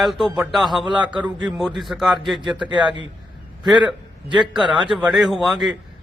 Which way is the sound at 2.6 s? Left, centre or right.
Centre.